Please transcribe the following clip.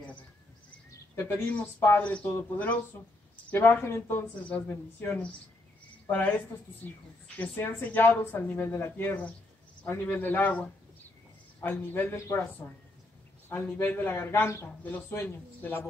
Te pedimos, Padre Todopoderoso, que bajen entonces las bendiciones para estos tus hijos, que sean sellados al nivel de la tierra, al nivel del agua, al nivel del corazón, al nivel de la garganta, de los sueños, de la boca.